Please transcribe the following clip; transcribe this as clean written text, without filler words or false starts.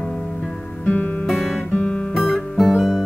(no speech)